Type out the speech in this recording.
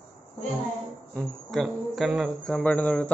കണ്ണടക്കാൻ.